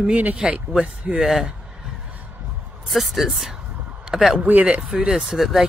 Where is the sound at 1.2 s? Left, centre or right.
Centre.